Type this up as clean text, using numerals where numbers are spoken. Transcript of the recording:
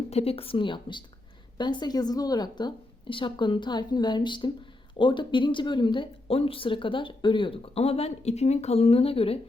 Tepe kısmını yapmıştık. Ben size yazılı olarak da şapkanın tarifini vermiştim. Orada birinci bölümde 13 sıra kadar örüyorduk. Ama ben ipimin kalınlığına göre